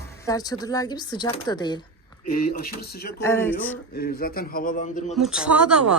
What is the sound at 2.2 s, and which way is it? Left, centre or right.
Speech, left.